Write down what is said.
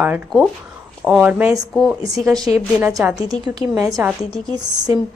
part को, और मैं इसको इसी का शेप देना चाहती थी क्योंकि मैं चाहती थी कि